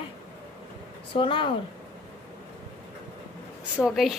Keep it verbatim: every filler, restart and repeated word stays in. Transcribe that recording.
सोना और सो गई।